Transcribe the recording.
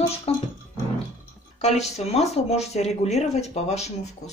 Немножко. Количество масла можете регулировать по вашему вкусу.